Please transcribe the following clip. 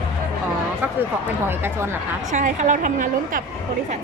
อ๋อ ก็คือของเป็นของเอกชนเหรอคะ ใช่ค่ะ เราทำงานร่วมกับบริษัท